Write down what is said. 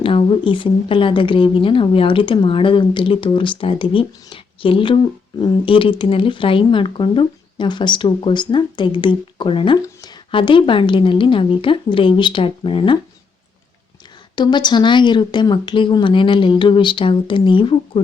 ನಾವು ಈ ಸಿಂಪಲ್ ಆದ ಗ್ರೇವಿನ ನಾವು ಯಾವ ರೀತಿ ಮಾಡೋದು ಅಂತೇಳಿ ತೋರಿಸ್ತಾ ಇದ್ದೀವಿ. ಎಲ್ಲರೂ ಈ ರೀತಿಯಲ್ಲಿ ಫ್ರೈ ಮಾಡಿಕೊಂಡು ನಾವು ಫಸ್ಟ್ ಹೂಕೋಸನ್ನ ತೆಗೆದಿಟ್ಕೊಳ್ಳೋಣ. ಅದೇ ಬಾಣಲಿನಲ್ಲಿ ನಾವೀಗ ಗ್ರೇವಿ ಸ್ಟಾರ್ಟ್ ಮಾಡೋಣ. ತುಂಬ ಚೆನ್ನಾಗಿರುತ್ತೆ, ಮಕ್ಕಳಿಗೂ ಮನೆಯಲ್ಲಿ ಎಲ್ರಿಗೂ ಇಷ್ಟ ಆಗುತ್ತೆ. ನೀವು ಕೂಡ.